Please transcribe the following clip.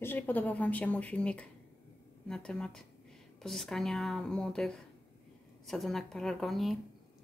Jeżeli podobał Wam się mój filmik na temat pozyskania młodych sadzonek pelargonii,